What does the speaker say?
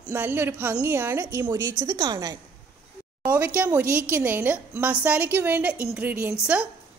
നല്ലൊരു ഭംഗിയാണ് ഈ മൊരിയിച്ചത് കാണാൻ. കോവയ്ക്ക മൊരിയിക്കുന്നതിന് മസാലയ്ക്ക് വേണ്ട ഇൻഗ്രീഡിയൻസ്: